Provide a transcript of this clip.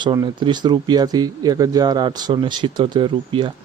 130 રૂપિયાથી 1877 રૂપિયા.